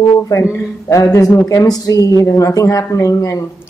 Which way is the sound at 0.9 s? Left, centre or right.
Left.